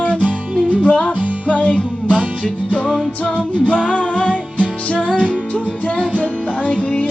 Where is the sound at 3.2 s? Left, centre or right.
Left.